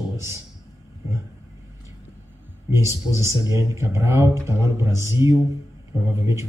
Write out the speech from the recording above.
Né? Minha esposa Saliane Cabral, que está lá no Brasil, provavelmente